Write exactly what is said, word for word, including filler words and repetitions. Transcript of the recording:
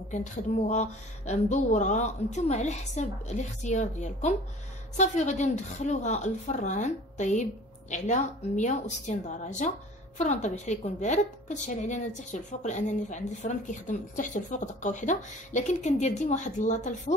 ممكن تخدموها مدورة، نتوما على حسب الاختيار ديالكم. صافي غادي ندخلوها الفران طيب على مية وستين درجه. الفران طبيعي الحال يكون بارد، كتشعل علينا لتحت والفوق، لأنني عندي الفران كيخدم لتحت والفوق دقه واحدة، لكن كندير ديما واحد اللاطه الفوق.